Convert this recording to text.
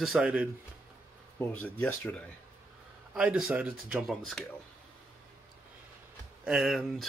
Decided, what was it, yesterday? I decided to jump on the scale. And